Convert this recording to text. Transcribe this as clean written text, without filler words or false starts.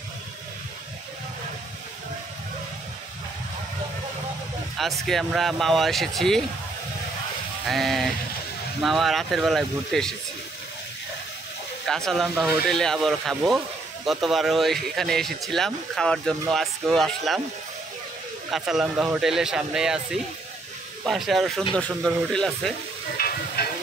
আজকে আমরা মাওয়া এসেছি। মাওয়া রাতের বেলায় ঘুরতে এসেছি। কাঁচা লঙ্কা হোটেলে আবার খাবো। গতবারও এখানে এসেছিলাম খাওয়ার জন্য, আজকেও আসলাম। কাঁচা লঙ্কা হোটেলের সামনেই আছি, পাশে আরো সুন্দর সুন্দর হোটেল আছে।